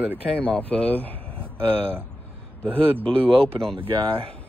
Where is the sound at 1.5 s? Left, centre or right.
Right.